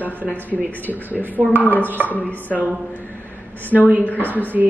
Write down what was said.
Stuff the next few weeks too, because we have formula and it's just gonna be so snowy and Christmassy.